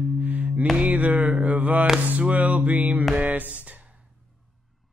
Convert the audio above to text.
Neither of us will be missed.